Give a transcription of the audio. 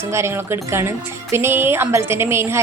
കാര്യങ്ങളൊക്കെ എടുക്കുകയാണ്. പിന്നെ ഈ അമ്പലത്തിന്റെ മെയിൻ